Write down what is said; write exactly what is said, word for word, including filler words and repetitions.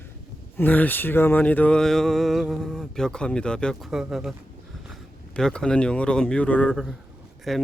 날씨가 많이 더워요. 벽화입니다. 벽화. 벽화는 영어로 mural.